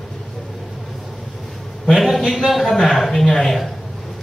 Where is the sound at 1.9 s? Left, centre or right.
Centre.